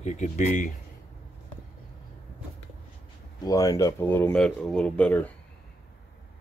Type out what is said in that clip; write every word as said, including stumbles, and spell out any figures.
It could be lined up a little met a little better.